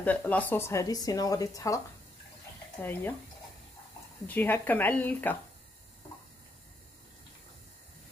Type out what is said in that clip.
La sauce هادي sinon غادي تحرق. ها هي تجي هكا معلكه.